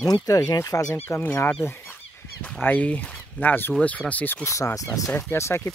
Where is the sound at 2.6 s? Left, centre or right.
Left.